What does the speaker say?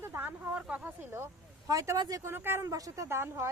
ধান হওয়ার কথা ছিল, হয়তোবা যে কোনো কারণবশত ধান হয়।